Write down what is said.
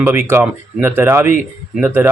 സംഭവിക്കാം. ഇന്നത്തെ.